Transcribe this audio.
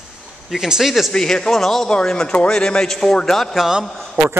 You can see this vehicle and all of our inventory at mhford.com or come